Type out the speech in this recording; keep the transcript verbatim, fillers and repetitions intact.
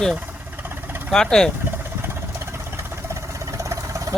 છે કાંટે.